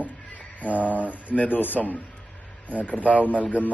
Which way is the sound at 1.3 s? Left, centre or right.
Left.